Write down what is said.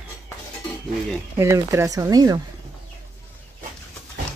Muy bien. El ultrasonido.